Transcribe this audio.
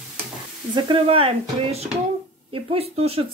Закрываем крышку и пусть тушится.